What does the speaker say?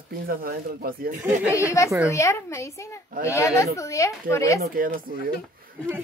Pinzas adentro del paciente. Y iba a estudiar medicina. Ay, y ya no estudié por eso. Qué bueno Que ya no estudió.